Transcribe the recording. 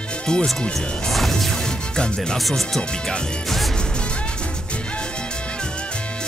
Tú escuchas Candelazos Tropicales.